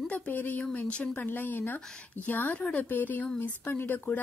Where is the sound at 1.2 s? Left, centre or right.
Left.